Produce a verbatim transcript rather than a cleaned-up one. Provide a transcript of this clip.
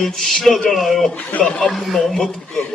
싫어하잖아요. 나 한문 너무 못했다고.